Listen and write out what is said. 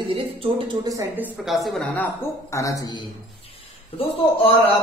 धीरे छोटे छोटे सेंटेंस प्रकार से बनाना आपको आना चाहिए। तो दोस्तों और।